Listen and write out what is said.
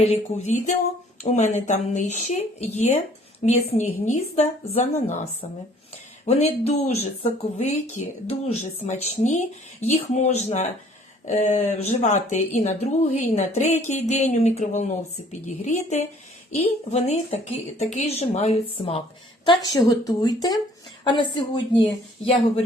Переліку відео у мене там нижче є м'ясні гнізда з ананасами. Вони дуже соковиті, дуже смачні, їх можна вживати і на другий, і на третій день, у мікроволновці підігріти, і вони такий же мають смак. Так що готуйте. А на сьогодні я говорю.